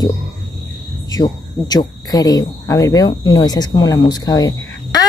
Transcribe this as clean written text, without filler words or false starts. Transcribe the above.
Yo creo. A ver, veo. No, esa es como la mosca. A ver.